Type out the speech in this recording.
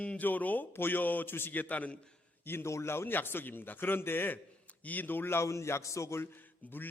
징조로 보여주시겠다는 이 놀라운 약속입니다. 그런데 이 놀라운 약속을